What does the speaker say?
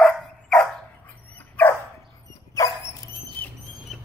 (no speech)